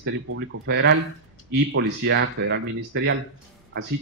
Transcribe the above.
Ministerio Público Federal y Policía Federal Ministerial, así.